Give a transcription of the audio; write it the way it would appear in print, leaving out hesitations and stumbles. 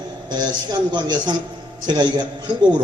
시간 관계상 제가 이게 한 곡으로.